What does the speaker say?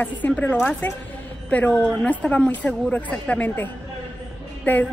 Casi siempre lo hace, pero no estaba muy seguro exactamente.